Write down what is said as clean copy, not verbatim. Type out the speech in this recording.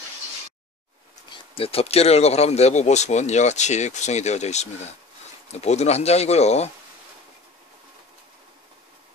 네, 덮개를 열고 바라본 내부 모습은 이와 같이 구성이 되어져 있습니다. 보드는 한 장이고요.